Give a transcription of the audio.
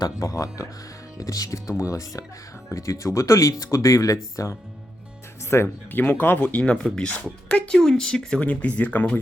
Так багато. Я трішки втомилася від Ютубу. То Ліцьку дивляться. Все, п'ємо каву і на пробіжку. Катюнчик! Сьогодні ти зірка мого.